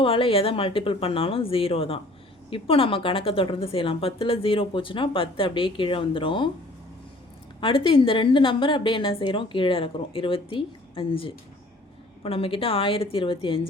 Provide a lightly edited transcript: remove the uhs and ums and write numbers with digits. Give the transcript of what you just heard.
ஜீரோவால் எதை மல்டிபிள் பண்ணாலும் 0 தான். இப்போ நம்ம கணக்கை தொடர்ந்து செய்யலாம். 10ல் 0 போச்சுன்னா 10 அப்படியே கீழே வந்துடும். அடுத்து இந்த ரெண்டு நம்பரை அப்படியே என்ன செய்கிறோம்? கீழே இறக்குறோம். 25. இப்போ நம்மக்கிட்ட 1025.